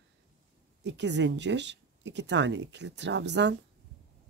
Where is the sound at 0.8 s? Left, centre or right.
Right.